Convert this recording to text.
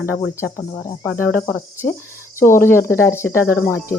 പുളിച്ചപ്പം എന്ന് പറയും. അപ്പോൾ അതവിടെ കുറച്ച് ചോറ് ചേർത്തിട്ട് അരച്ചിട്ട് അതവിടെ മാറ്റി.